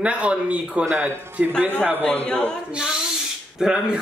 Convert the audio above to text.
نه آن می‌کند که بتوان گفت. دارم.